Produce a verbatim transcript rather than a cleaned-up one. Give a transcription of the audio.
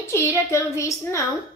Mentira, que eu não vi isso não.